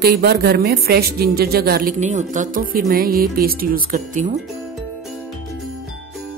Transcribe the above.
कई बार घर में फ्रेश जिंजर या गार्लिक नहीं होता तो फिर मैं ये पेस्ट यूज करती हूँ।